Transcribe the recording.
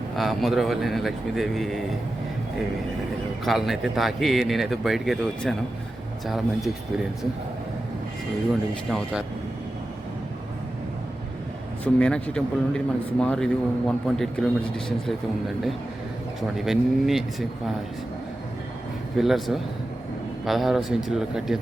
మధురవల్లి లక్ష్మీదేవి కాళ్ళని అయితే తాకి నేనైతే బయటకు అయితే వచ్చాను. చాలా మంచి ఎక్స్పీరియన్స్. సో ఇదిగోండి విష్ణు అవతారం. సో మీనాక్షి టెంపుల్ నుండి మనకి సుమారు ఇది 1.8 కిలోమీటర్స్ డిస్టెన్స్లో అయితే ఉందండి. చూడండి, ఇవన్నీ పిల్లర్స్ 16వ సెంచరీలో కట్టిన.